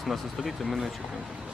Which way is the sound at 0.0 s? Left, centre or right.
Centre.